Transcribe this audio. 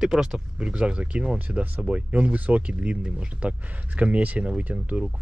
Ты просто в рюкзак закинул, он всегда с собой. И он высокий, длинный, можно так скамейкой на вытянутую руку.